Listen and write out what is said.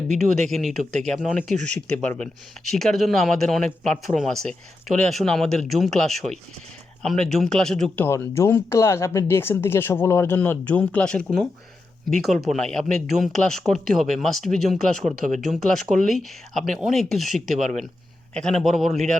Video দেখেন YouTube থেকে, আপনি অনেক কিছু শিখতে পারবেন। শেখার জন্য আমাদের অনেক প্ল্যাটফর্ম আছে। চলে আসুন আমাদের জুম ক্লাস হই, আমরা জুম ক্লাসে যুক্ত হন। জুম ক্লাস আপনি ডিএক্সএন থেকে সফল হওয়ার জন্য জুম ক্লাসের কোনো বিকল্প নাই। আপনি জুম ক্লাস করতে হবে, must be zoom class করতে হবে। জুম ক্লাস করলেই আপনি অনেক কিছু শিখতে পারবেন। এখানে বড় বড় লিডার।